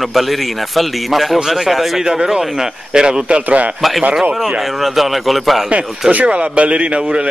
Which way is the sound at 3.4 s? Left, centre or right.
Right.